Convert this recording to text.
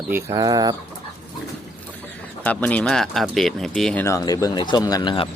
สดีครับ ครับวันนี้มาอัปเดตให้พี่ให้น้องได้เบิ่งได้ชมกันนะครับ